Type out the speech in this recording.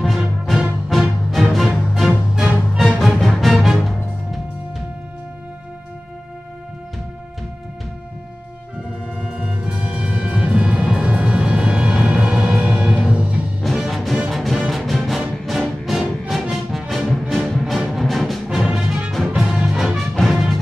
(no speech)